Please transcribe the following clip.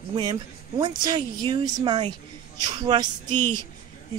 Wimp. Once I use my trusty